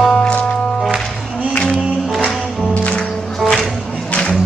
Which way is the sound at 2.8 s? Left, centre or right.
Left.